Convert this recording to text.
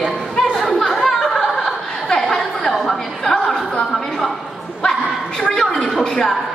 干什么呀？对，他就坐在我旁边，然后老师走到旁边说：“喂，是不是又是你偷吃啊？”